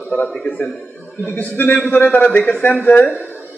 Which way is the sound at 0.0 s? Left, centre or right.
Left.